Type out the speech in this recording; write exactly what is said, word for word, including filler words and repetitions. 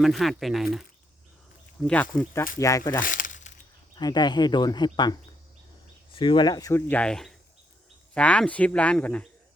มันหาดไปไหนนะ คุณย่าคุณตายายก็ได้ ให้ได้ให้โดนให้ปัง ซื้อไว้แล้วชุดใหญ่ สามสิบล้านก่อนนะ